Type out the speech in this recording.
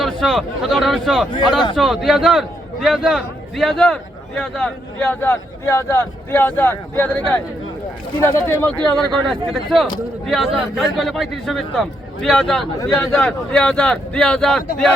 1700, 1800, 1800, 2000, 2000, 2000, 2000, 2000, 2000, 2000, 2000 গায়ে 3000 টাকার মাছ 2000 করে না আজকে, দেখছো? 2000, কাল করলে 3500 বেচতাম। 2000, 2000, 2000, 2000, 2000।